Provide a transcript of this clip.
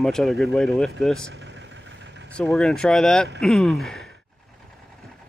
Much other good way to lift this. So we're gonna try that.